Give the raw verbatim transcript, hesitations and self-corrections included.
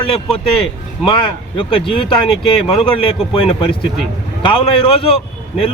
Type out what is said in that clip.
లేకపోతే మా యొక్క జీవితానికే మనుగడ లేకపోయిన పరిస్థితి. కావున ఈరోజు నెల్లూరు.